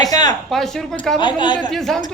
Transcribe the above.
ऐका. 500 रुपये का बरं कमी ते सांगतो.